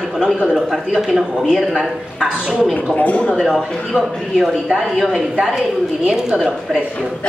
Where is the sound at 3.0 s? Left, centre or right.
Left.